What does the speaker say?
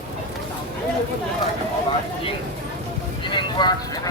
105。